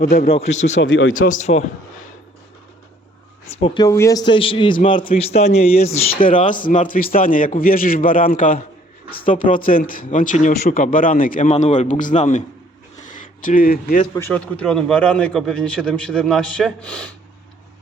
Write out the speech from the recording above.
Odebrał Chrystusowi ojcostwo. Z popiołu jesteś i zmartwychwstanie jest teraz, zmartwychwstanie. Jak uwierzysz w baranka 100%, on cię nie oszuka. Baranek, Emanuel, Bóg z nami. Czyli jest pośrodku tronu baranek, objawienie 7:17.